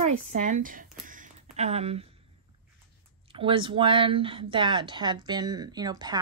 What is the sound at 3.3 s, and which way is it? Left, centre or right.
Speech, centre.